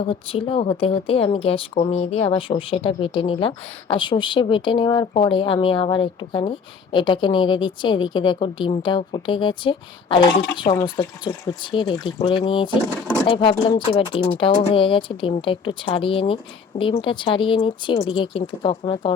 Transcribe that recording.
হচ্ছিলো, হতে হতেই আমি গ্যাস কমিয়ে দিয়ে আবার সর্ষেটা বেটে নিলাম। আর সর্ষে বেটে নেওয়ার পরে আমি আবার একটুখানি এটাকে নেড়ে দিচ্ছি। এদিকে দেখো ডিমটাও ফুটে গেছে, আর এদিকে সমস্ত কিছু গুছিয়ে রেডি করে নিয়েছি। তাই ভাবলাম যে এবার ডিমটাও হয়ে গেছে, ডিমটা একটু ছাড়িয়ে নিই। ডিমটা ছাড়িয়ে নিচ্ছি, ওদিকে কিন্তু তখনও।